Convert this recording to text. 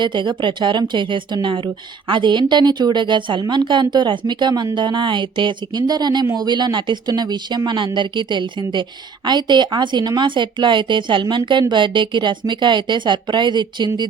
తెగ ప్రచారం చేసేస్తున్నారు. అదేంటని చూడగా సల్మాన్ ఖాన్తో రష్మిక మందాన అయితే సికిందర్ అనే మూవీలో నటిస్తున్న విషయం మనందరికీ తెలిసిందే. అయితే ఆ సినిమా సెట్లో అయితే సల్మాన్ ఖాన్ బర్త్డేకి రష్మిక అయితే సర్ప్రైజ్ ఇచ్చింది.